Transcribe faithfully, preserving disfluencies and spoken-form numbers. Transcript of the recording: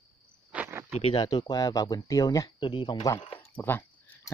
Thì bây giờ tôi qua vào vườn tiêu nhé, tôi đi vòng vòng một vòng.